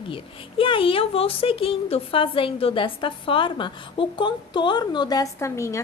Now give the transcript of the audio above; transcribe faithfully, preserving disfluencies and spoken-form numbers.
E aí eu vou seguindo, fazendo desta forma o contorno desta minha.